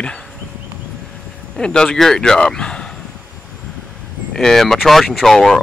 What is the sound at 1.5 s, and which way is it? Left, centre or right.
Speech, centre.